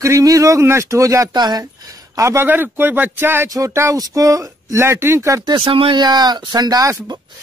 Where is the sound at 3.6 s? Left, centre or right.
Right.